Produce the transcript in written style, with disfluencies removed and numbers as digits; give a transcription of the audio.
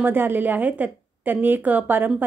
मध्ये आलेले आहेत. त्यांनी एक पारंपरिक.